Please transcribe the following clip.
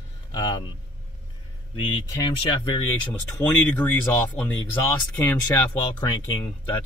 The camshaft variation was 20 degrees off on the exhaust camshaft while cranking.